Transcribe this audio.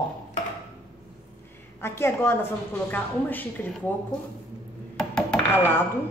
Aqui agora nós vamos colocar uma xícara de coco ralado.